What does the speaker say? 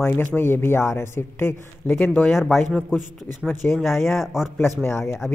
Minus में ये भी आ रहा है सिर्फ, ठीक। लेकिन 2022 में कुछ इसमें चेंज आया और प्लस में आ गया। अभी।